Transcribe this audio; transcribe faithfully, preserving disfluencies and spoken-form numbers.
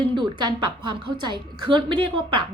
ดึงดูดการปรับความเข้าใจคือไม่เรียกว่าปรับ